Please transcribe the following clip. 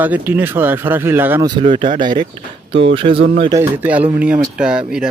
আগে টিনে সরাসরি লাগানো ছিল এটা ডাইরেক্ট, তো সেই জন্য এটা যেহেতু অ্যালুমিনিয়াম একটা এটা।